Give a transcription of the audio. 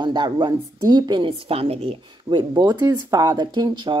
That runs deep in his family, with both his father, King Charles,